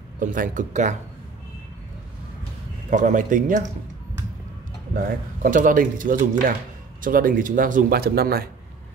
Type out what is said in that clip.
Âm thanh cực cao. Hoặc là máy tính nhá. Đấy. Còn trong gia đình thì chúng ta dùng như nào? Trong gia đình thì chúng ta dùng 3.5 này.